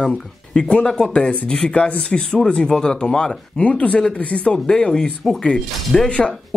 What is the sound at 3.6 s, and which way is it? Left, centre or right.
Speech, left.